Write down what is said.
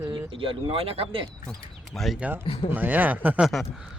เหยื่อลุงน้อยนะครับเนี่ย มาอีกแล้วไหนอ่ะ?